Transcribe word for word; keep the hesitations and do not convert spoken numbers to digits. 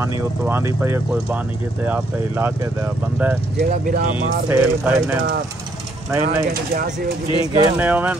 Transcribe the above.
बानी उतो आंदी पई है, कोई बानी किते आपे इलाके दा बंदा है। जेड़ा बिरा मार सेल करने नहीं नहीं की कहने होवन।